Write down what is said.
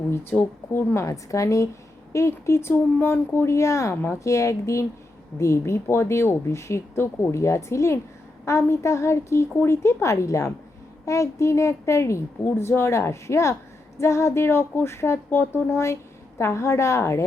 দুই চক্ষুর মাঝখানে একটি চুম্বন করিয়া আমাকে একদিন দেবী পদে অভিষিক্ত করিয়াছিলেন, আমি তাহার কি করিতে পারিলাম? একদিন একটা রিপুর ঝড় আসিয়া যাহাদের অকস্মাৎ পতন হয়, তাহারা আর।